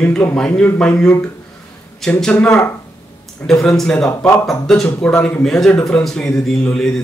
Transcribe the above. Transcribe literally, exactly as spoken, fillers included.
దీంట్లో minute minute చిన్న చిన్న డిఫరెన్స్లే తప్ప పెద్ద చెప్పుకోవడానికి మేజర్ డిఫరెన్స్లు ఇది దీనిలో లేదు.